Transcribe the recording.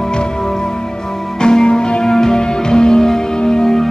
(no speech)